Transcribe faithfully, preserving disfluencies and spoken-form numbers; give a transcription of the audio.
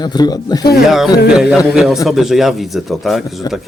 Prywatne. Ja mówię, ja mówię o sobie, że ja widzę to, tak? Że tak.